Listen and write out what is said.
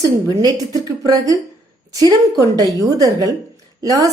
விண்ணேற்றத்திற்கு பிறகு சினம் கொண்ட யூதர்கள்.